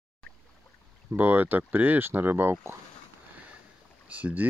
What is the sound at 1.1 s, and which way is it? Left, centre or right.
Speech, right.